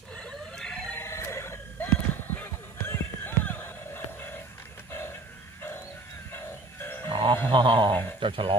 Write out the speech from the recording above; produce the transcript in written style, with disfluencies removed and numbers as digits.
อ๋อเจ้าฉล